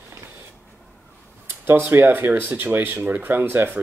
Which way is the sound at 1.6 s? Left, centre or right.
Right.